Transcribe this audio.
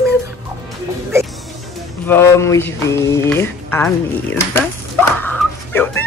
Vamos ver a mesa. Meu Deus.